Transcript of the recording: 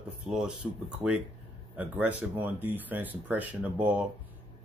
The floor super quick, aggressive on defense and pressuring the ball.